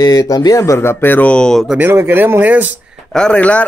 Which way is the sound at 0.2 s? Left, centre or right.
Left.